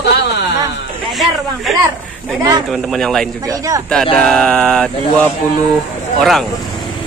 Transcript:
Dadar, Bang, dadar. Ini teman-teman yang lain juga. Kita ada 20 orang.